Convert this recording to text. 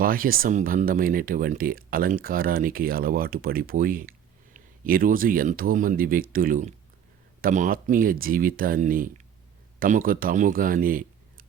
బాహ్య సంబంధమైనటువంటి అలంకారానికి అలవాటు పడిపోయి ఈరోజు ఎంతోమంది వ్యక్తులు తమ ఆత్మీయ జీవితాన్ని తమకు తాముగానే